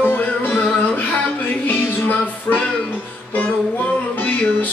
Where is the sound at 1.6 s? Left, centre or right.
Left.